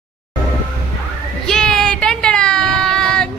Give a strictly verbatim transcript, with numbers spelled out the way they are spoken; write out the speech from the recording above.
ये टन।